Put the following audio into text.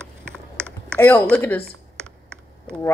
Hey, yo, look at this.